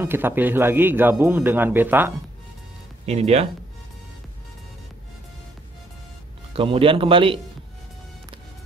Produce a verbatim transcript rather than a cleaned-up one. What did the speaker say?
Kita pilih lagi gabung dengan beta. Ini dia. Kemudian kembali.